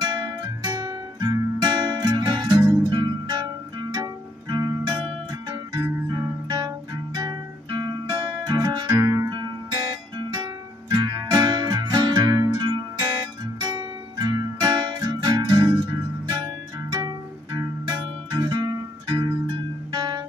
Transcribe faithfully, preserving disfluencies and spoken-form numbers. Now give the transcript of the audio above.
(no speech)